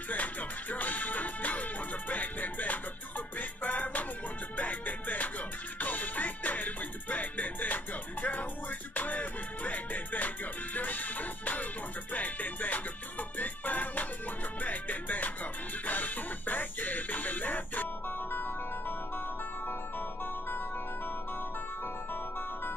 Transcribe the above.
Thing up. Girl, you look good, want to back that thing up. You a big fine woman, want to back that thing up. Call me Big Daddy when you back that thing up. Girl, who is you playing with? Back that thing up. Girl, you look good, want to back that thing up. You a big fine woman, want to back that thing up. You gotta put it back, yeah, make me laugh, yeah.